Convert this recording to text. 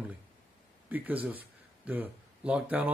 Because of the lockdown.